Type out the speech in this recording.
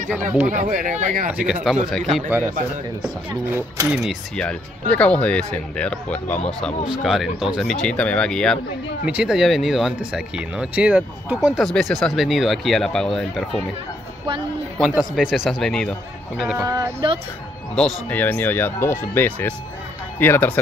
A Buda. Así que estamos aquí para hacer el saludo inicial. Ya acabamos de descender, pues vamos a buscar entonces. Mi chinita me va a guiar. Mi chinita ya ha venido antes aquí, ¿no? Chinita, ¿tú cuántas veces has venido aquí a la Pagoda del Perfume? ¿Cuántas veces has venido? Dos. Dos. Ella ha venido ya dos veces. Y es la tercera.